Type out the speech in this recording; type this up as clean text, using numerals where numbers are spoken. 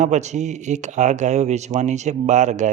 પછી એક આ ગાયો વેચવાની છે, 12 ગાયો.